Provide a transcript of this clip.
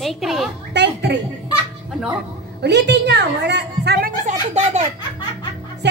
Take three. Take three. Ano? Ulitin nyo. Wala. Sama nyo si Ate Dedet. Si